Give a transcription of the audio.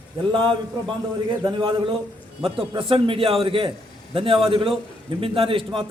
ಎಲ್ಲ ವಿಪ್ರ ಬಾಂಧವರಿಗೆ ಧನ್ಯವಾದಗಳು ಮತ್ತು press and media ಅವರಿಗೆ ಧನ್ಯವಾದಗಳು. ನಿಮ್ಮಿಂದಾನೇ ಇಷ್ಟು ಮಾತ್ರ.